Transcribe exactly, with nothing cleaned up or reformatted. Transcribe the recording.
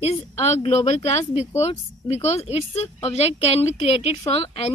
Is a global class because because its object can be created from any.